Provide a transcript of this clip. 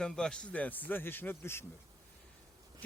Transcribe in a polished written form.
Vətəndaşsız deyən sizə heç nə düşmür.